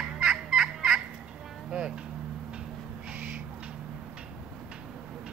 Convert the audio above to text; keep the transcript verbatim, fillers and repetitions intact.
Hey.